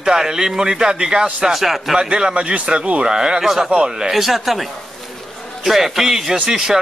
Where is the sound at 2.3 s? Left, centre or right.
Right.